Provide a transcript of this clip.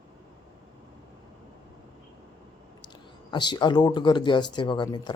अशी अलोट गर्दी असते बघा मित्रांनो.